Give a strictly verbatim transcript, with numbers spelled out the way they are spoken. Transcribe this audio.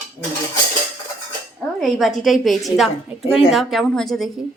ও, এই বাটিটাই পেয়েছি, দাও একটুখানি দাও, কেমন হয়েছে দেখি।